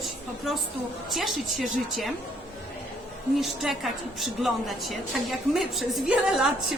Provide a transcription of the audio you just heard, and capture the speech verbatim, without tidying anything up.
Po prostu cieszyć się życiem, niż czekać i przyglądać się, tak jak my przez wiele lat się.